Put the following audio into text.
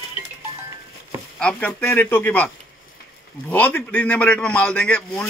आप करते हैं रेटों की बात, बहुत ही रीजनेबल रेट में माल देंगे।